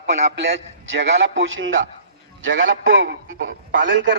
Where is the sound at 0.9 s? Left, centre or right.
Right.